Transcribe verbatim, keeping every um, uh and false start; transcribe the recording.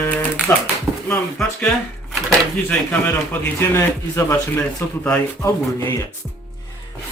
Dobra, mamy paczkę. Tutaj bliżej kamerą podjedziemy i zobaczymy, co tutaj ogólnie jest.